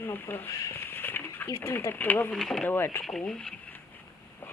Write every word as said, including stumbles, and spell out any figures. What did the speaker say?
No proszę. I w tym tekturowym pudełeczku.